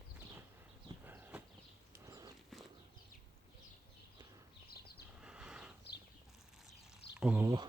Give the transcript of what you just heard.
Oh.